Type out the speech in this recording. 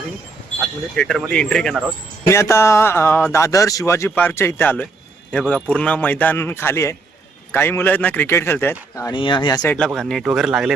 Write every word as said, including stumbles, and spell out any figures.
आतमध्ये थिएटरमध्ये एंट्री करणार आहोत. मी आता अं, दादर शिवाजी पार्कच्या इथे आलोय. हे बघा, पूर्ण मैदान खाली आहे. काही मुलं आहेत ना, क्रिकेट खेळत आहेत आणि ह्या साईडला बघा, नेट वगैरे लागले.